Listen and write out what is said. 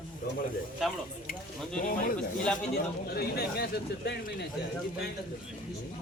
સાંભળો, મંજૂરી મળી પછી બિલ આપી દીધું. 3 મહિના છે.